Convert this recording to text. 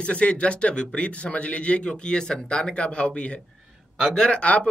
इससे जस्ट विपरीत समझ लीजिए, क्योंकि ये संतान का भाव भी है। अगर आप